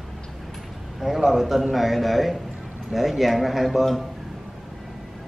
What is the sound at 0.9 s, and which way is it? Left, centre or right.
A man's voice, centre.